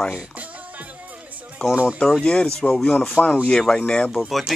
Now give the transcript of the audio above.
Right here. Going on third year. This is well, we on the final year right now, but.